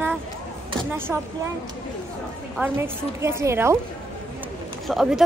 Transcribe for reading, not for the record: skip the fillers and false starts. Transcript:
अपना शॉप किया है और मैं एक सूटकेस ले रहा हूँ। तो अभी तो।